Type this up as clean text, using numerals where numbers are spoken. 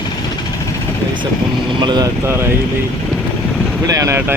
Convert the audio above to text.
Guys, അപ്പം നമ്മളിത് എത്താറായി. ഇവിടെയാണ് കേട്ടോ.